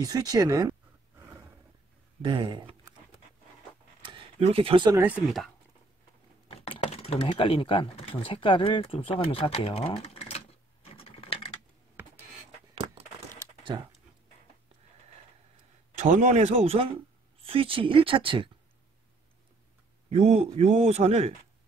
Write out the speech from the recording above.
이 스위치에는 네, 이렇게 결선을 했습니다. 그러면 헷갈리니까 우선 색깔을 좀 써가면서 할게요. 자, 전원에서 우선 스위치 1차 측 요 선을